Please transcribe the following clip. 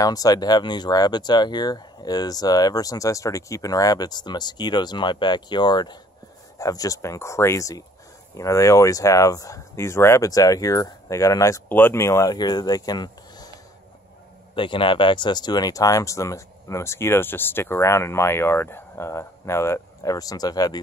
Downside to having these rabbits out here is ever since I started keeping rabbits, the mosquitoes in my backyard have just been crazy. You know, they always have these rabbits out here. They got a nice blood meal out here that they can have access to any time, so the mosquitoes just stick around in my yard now that ever since I've had these.